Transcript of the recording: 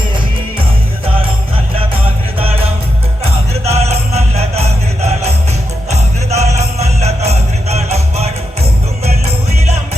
താകൃതാളം നല്ല താകൃതാളം, താകൃതാളം നല്ല താകൃതാളം, താകൃതാളം നല്ല താകൃതാളം പാടും കൊടുങ്ങല്ലൂരിലമ്മേ.